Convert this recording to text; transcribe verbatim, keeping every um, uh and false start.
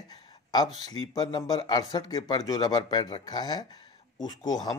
अब sleeper number अड़सठ के पर जो रबर पैड रखा है उसको हम।